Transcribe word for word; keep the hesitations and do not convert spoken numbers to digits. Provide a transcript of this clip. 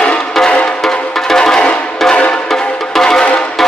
(no speech)